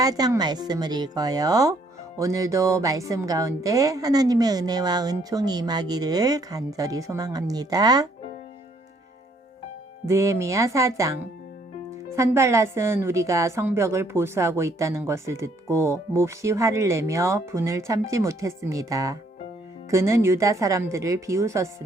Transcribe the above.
4장 말씀을 읽어요. 오늘도 말씀 가운데 하나님의 은혜와 은총이 임하기를 간절히 소망합니다. 느헤미야 4장. 산발랏은 우리가 성벽을 보수하고 있다는 것을 듣고 몹시 화를 내며 분을 참지 못했습니다. 그는 유다 사람들을 비웃었습니다.